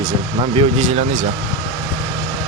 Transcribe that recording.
Нам біодизеля нельзя.